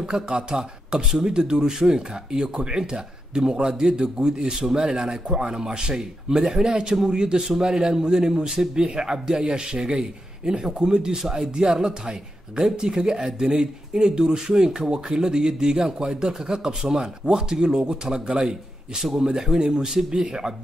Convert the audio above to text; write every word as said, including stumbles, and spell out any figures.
Ka qaata qabsoomidda doorashooyinka iyo kobcinta dimuqraadiyadda guud ee Somaliland ay ku caanamaashay. Madaxweynaha Jamhuuriyadda Somaliland Mudane Muuse Biixi Cabdi ayaa sheegay in xukuumaddiisu ay diyaar la tahay qaybtii kaga aadanayd inay doorashooyinka wakiilada iyo deegaanku ay dalka ka qabsoomaan wakhtigii loogu talagalay, isagoo Madaxweyne Muuse Biixi Cabdi.